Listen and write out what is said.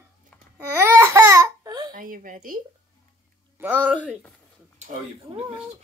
Are you ready? Oh, you've called it Mrs.